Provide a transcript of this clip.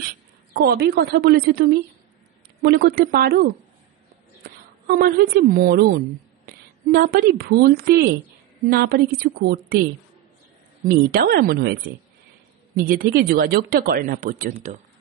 কবে কথা বলেছ তুমি, মনে করতে পারো? আমার হয়েছে মরণ, না পারি ভুলতে, না পারি কিছু করতে। মেয়েটাও এমন হয়েছে, নিজে থেকে যোগাযোগটা করে না পর্যন্ত।